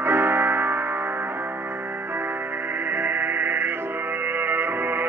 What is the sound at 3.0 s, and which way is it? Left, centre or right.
Music, right.